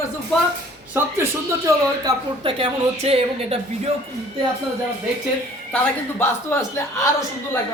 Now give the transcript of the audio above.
Sofa সবচেয়ে সৌন্দর্য হলো ওই কাপড়টা কেমন হচ্ছে, এবং এটা ভিডিওতে আপনারা যারা দেখছেন তারা কিন্তু বাস্তবে আসলে আরো সুন্দর লাগবে।